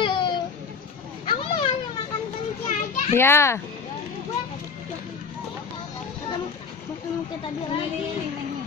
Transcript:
Aku mau makan kelinci aja. Ya. Makan kayak tadi lagi.